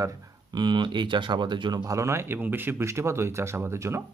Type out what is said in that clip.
এই চাষাবাদের জন্য ভালো নয় এবং বেশি বৃষ্টিপাতও এই চাষাবাদের জন্য।